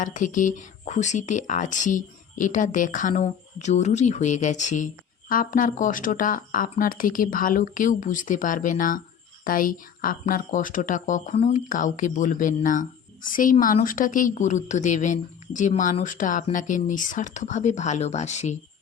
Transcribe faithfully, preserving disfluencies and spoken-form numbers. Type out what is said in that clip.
থেকে খুশিতে আছি এটা দেখানো জরুরি হয়ে গেছে। আপনার কষ্টটা আপনার থেকে ভালো কেউ বুঝতে পারবে না, তাই আপনার কষ্টটা কখনোই কাউকে বলবেন না। সেই মানুষটাকেই গুরুত্ব দেবেন যে মানুষটা আপনাকে নিঃস্বার্থভাবে ভালোবাসে।